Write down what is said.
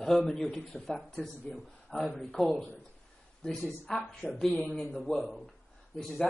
Hermeneutics of facticity, or however he calls it. This is actual being in the world. This is